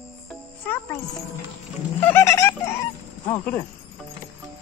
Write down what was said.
ஆ கொடு.